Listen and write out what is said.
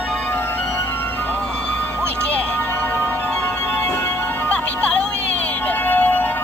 Wicked! Happy Halloween!